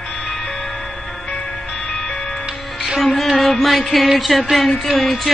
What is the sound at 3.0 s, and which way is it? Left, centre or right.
Music, centre.